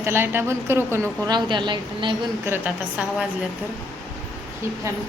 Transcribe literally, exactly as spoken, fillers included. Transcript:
आता लाईटा बंद करू का नको? राहू द्या, लाईट नाही बंद करत आता. सहा वाजल्या तर ही फॅन.